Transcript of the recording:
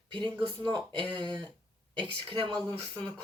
Pringles'ın o ekşi kremalısını.